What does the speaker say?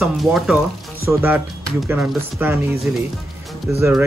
Some water so that you can understand easily. This is a